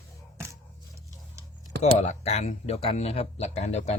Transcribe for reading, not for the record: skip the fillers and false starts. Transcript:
ก็หลักการเดียวกันนะครับ หลักการเดียวกัน